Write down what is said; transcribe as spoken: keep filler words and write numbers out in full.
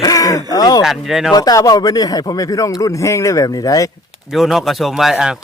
เอ้า ตันอยู่เลยเนาะ บ่ตาเว้าไปนี่ให้พ่อแม่พี่น้องรุ่นแฮงได้แบบนี้ได้ อยู่นอกกระชมไว้อ่า.